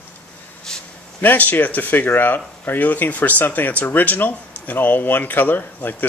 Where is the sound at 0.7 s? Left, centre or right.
Centre.